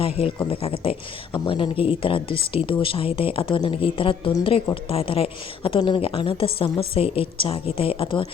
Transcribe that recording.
ಹೇಳ್ಕೊಬೇಕಾಗತ್ತೆ. ಅಮ್ಮ, ನನಗೆ ಈ ಥರ ದೃಷ್ಟಿ ದೋಷ ಇದೆ, ಅಥವಾ ನನಗೆ ಈ ಥರ ತೊಂದರೆ ಕೊಡ್ತಾ ಇದ್ದಾರೆ, ಅಥವಾ ನನಗೆ ಹಣದ ಸಮಸ್ಯೆ ಹೆಚ್ಚಾಗಿದೆ, ಅಥವಾ.